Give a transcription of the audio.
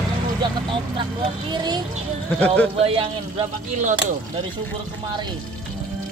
Udah ketoprak dua kiri. Coba bayangin berapa kilo tuh dari Subur kemari.